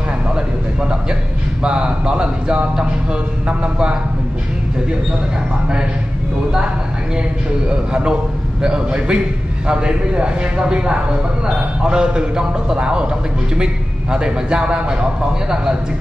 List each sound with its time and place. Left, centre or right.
1.6 s a man's voice: right
7.7 s a man's voice: right
14.1 s a man's voice: right